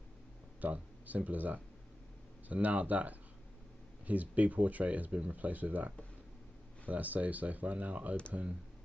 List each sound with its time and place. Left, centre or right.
0.6 s speech: right